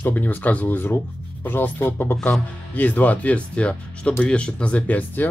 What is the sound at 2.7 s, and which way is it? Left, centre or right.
Speech, left.